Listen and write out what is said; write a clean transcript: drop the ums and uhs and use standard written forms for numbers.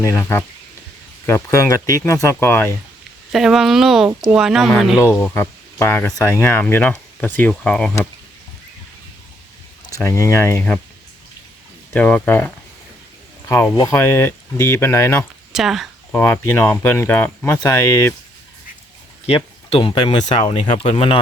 นี่แหละครับ เกือบเครื่องกระติกเนาะสกอย ใส่วังโลกลัว ประมาณ เนาะมื้อนี้ โลครับปลาก็ใส่งามอยู่เนาะปลาซิวเขาครับ ใส่ใหญ่ๆครับ แต่ว่าก็เขาบ่ค่อยดีปานใดเนาะ จ้ะ เพราะว่าพี่น้องเพิ่นก็มาใส่เก็บตุ่มไปมื้อเช้านี่ครับเพิ่นมานอน